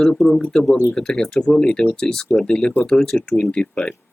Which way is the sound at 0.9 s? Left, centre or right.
Centre.